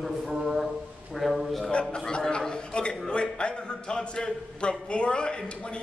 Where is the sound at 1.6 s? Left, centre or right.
Centre.